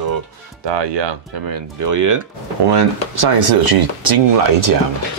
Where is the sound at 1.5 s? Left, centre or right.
Right.